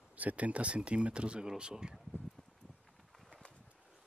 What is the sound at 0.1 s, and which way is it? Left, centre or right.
Speech, right.